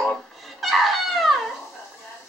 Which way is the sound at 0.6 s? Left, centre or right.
Centre.